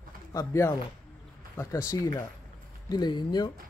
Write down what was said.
Abbiamo la casina di legno.